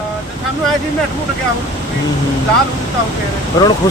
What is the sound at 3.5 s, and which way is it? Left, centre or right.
Speech, centre.